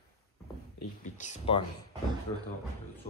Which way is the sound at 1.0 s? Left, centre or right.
Left.